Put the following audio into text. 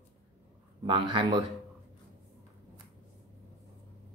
Bằng 20.